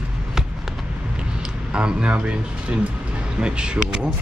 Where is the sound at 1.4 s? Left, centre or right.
Centre.